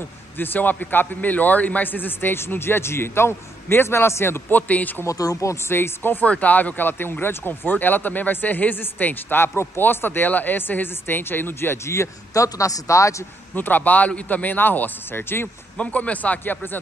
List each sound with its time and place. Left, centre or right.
0.4 s speech: left
5.0 s speech: left
13.6 s speech: left
15.8 s speech: left